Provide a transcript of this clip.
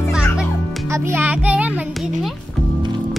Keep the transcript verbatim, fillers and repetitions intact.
वापस अभी आ गए हैं मंदिर में।